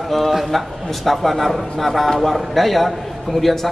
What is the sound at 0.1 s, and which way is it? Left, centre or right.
A man's voice, centre.